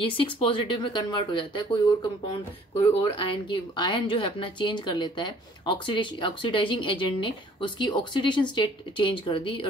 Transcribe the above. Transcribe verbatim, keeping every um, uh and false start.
ये six positive में convert हो जाता है, कोई और कंपाउंड, कोई और आयन की आयन जो है अपना चेंज कर लेता है, oxidation oxidising agent ने उसकी oxidation state change कर दी।